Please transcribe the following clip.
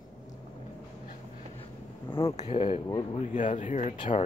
Okay, what we got here at Target?